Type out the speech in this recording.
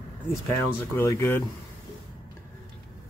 These panels look really good.